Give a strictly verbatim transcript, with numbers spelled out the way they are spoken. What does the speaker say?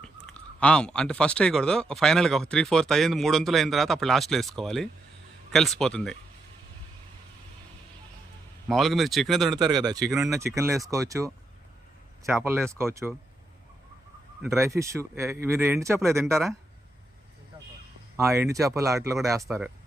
ఆ, అంటే ఫస్ట్ వేయకూడదు, ఫైనల్గా ఒక త్రీ ఫోర్త్ అయ్యింది, మూడు వంతులు అయిన తర్వాత అప్పుడు లాస్ట్లో వేసుకోవాలి, కలిసిపోతుంది. మామూలుగా మీరు చికెన్ అది వండుతారు కదా, చికెన్ వండినా చికెన్లో వేసుకోవచ్చు, చేపల్లో వేసుకోవచ్చు. డ్రై ఫిష్ మీరు ఎండు చేపలు తింటారా? ఆ, ఎండు చేపలు వాటిలో కూడా వేస్తారు.